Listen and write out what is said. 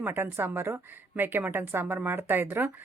Mutton sambar, ಮೇಕೆ mutton sambar ಮಾಡ್ತಾಯಿದ್ರು.